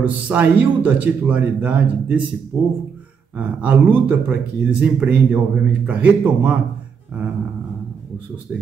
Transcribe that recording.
Saiu da titularidade desse povo, a luta para que eles empreendem, obviamente, para retomar os seus territórios.